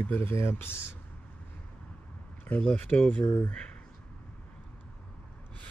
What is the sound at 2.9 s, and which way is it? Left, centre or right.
Speech, left.